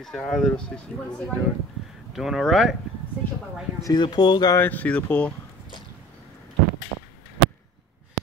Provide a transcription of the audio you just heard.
Say hi, little CC. What you doing? Doing all right? See the pool, guys? See the pool?